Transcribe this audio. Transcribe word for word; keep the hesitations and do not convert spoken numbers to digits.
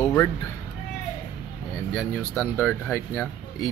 Lowered. And yan yung standard height niya.